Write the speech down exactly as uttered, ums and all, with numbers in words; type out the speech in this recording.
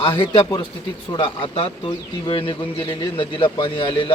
आहे त्या परिस्थितीत सोडा. आता तो ती वेळ निघून गेलेली आहे, नदीला पाणी आलेलं.